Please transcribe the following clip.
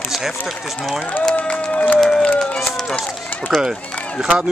Het is heftig, het is mooi, maar het is fantastisch. Oké, je gaat nu.